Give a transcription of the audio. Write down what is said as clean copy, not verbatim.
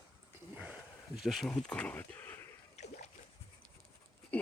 Жашоо бүт көрүнөт.